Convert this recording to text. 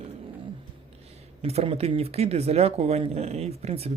Інформативні вкиди, залякування і, в принципі,